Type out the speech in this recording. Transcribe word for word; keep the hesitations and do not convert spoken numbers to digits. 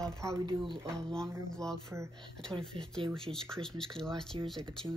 I'll probably do a longer vlog for the twenty-fifth day, which is Christmas, because last year was like a two.